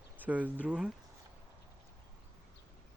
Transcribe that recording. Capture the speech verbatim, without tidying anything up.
Це ось друге.